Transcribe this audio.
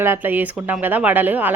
అట్లా చేసుకుంటాం కదా వడలు. అలా.